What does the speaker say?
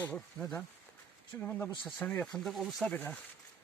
Olur. Neden? Çünkü bunda bu seneye fındık olursa bile.